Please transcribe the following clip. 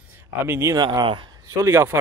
A menina, deixa eu ligar o farol.